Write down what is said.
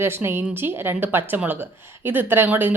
കഷ്ണം ഇഞ്ചി, 2 പച്ചമുളക്, ഇത് ഇത്രയും കൂടെ ഇതിന്റെ.